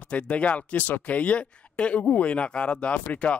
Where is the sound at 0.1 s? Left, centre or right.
Left.